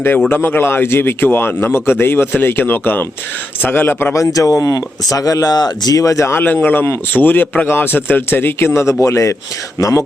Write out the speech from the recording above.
ഉടമകളായി ജീവിക്കുവാൻ നമുക്ക് ദൈവത്തിലേക്ക് നോക്കാം. സകല പ്രപഞ്ചവും സകല ജീവജാലങ്ങളും സൂര്യപ്രകാശത്തിൽ ചരിക്കുന്നത് പോലെ.